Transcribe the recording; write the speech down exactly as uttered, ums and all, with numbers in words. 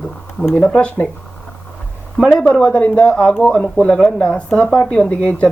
ಮುಂದಿನ ಪ್ರಶ್ನೆ, ಮಳೆ ಬರುವುದರಿಂದ ಆಗೋ ಅನುಕೂಲಗಳನ್ನು ಸಹಪಾಠಿಯೊಂದಿಗೆ.